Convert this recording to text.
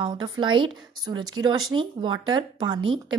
Amount of light, सूरज की रोशनी, water, पानी।